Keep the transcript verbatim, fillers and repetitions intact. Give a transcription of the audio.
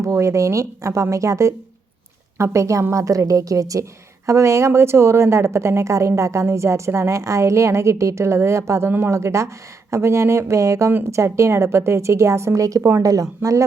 പോയതേനി. അപ്പോൾ അമ്മയ്ക്ക് അത് അപ്പേക്ക് അമ്മ അത് റെഡിയാക്കി വെച്ച്. അപ്പോൾ വേഗം നമുക്ക് ചോറ് എന്താ അടുപ്പത്ത് തന്നെ കറി ഉണ്ടാക്കാമെന്ന് വിചാരിച്ചതാണ്. അയലയാണ് കിട്ടിയിട്ടുള്ളത്. അപ്പോൾ അതൊന്ന് മുളകിടാം. അപ്പോൾ ഞാൻ വേഗം ചട്ടീനെ അടുപ്പത്ത് വെച്ച് ഗ്യാസുമിലേക്ക് പോകണ്ടല്ലോ, നല്ല.